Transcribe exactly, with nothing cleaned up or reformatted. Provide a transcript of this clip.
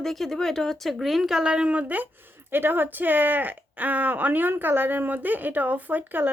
দেখিয়ে দেবো। এটা হচ্ছে গ্রিন কালারের মধ্যে, এটা হচ্ছে অনিয়ন কালারের মধ্যে, এটা off white colour.